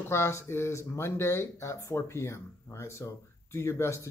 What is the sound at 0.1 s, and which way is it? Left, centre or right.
A man's voice, left.